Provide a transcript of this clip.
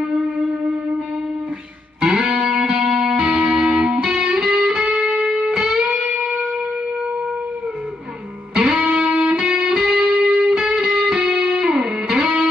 (no speech)